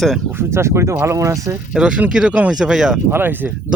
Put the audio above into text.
রসুন চাষ করি তো ভালো মনে হচ্ছে। রসুন কিরকম হয়েছে ভাইয়া? ভালো হয়েছে।